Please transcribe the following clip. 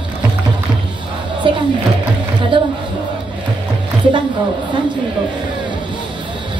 セカンド門脇、背番号35。